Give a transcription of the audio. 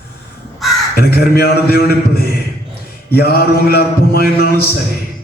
எனக்கு அருமையான தேவனுடைய பிள்ளையே, யார் உங்களை அற்பமா என்னாலும் சரி.